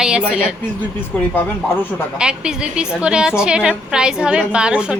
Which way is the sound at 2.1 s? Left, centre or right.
Centre.